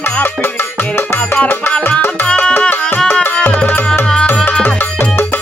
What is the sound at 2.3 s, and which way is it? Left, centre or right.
Music, centre.